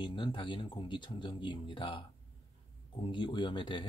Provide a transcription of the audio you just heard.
있는 다기능 공기청정기입니다. 공기오염에 대해.